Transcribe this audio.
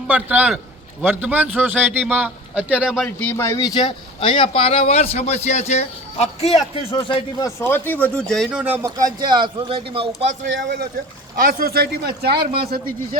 Number 3 Vardhaman સોસાયટીમાં અત્યારે અમારી ટીમ આવી છે. અહીંયા પારાવાર સમસ્યા છે. આખી આખી સોસાયટીમાં 100થી વધુ જૈનોના મકાન છે. આ સોસાયટીમાં ઉપાશ્રય આવેલો છે. આ સોસાયટીમાં 4 મહાસતીજી છે.